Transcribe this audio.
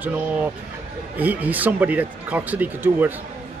You know, he's somebody that Cork City could do with.